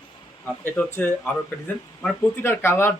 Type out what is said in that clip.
আর এটা হচ্ছে আরো একটা ডিজাইন, মানে প্রতিটার কালার।